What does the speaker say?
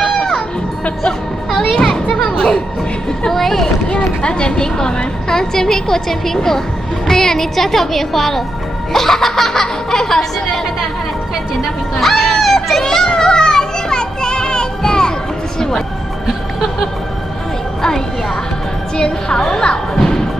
好厉害！这换我，我也要。要捡苹果吗？好，捡苹果，捡苹果。哎呀，你抓到棉花了！哈哈哈！快快快，快捡到苹果了！啊，捡到了，是我最爱的。这是我。哎呀，捡好老啊！